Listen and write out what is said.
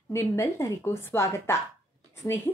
ನಿಮ್ಮೆಲ್ಲರಿಗೂ ಸ್ವಾಗತ. ಸ್ನೇಹಿತರೆ.